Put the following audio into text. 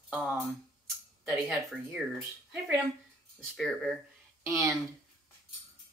That he had for years. Hi, Freedom. The spirit bear. And